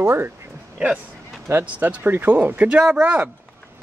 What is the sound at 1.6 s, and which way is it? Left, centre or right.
Speech, right.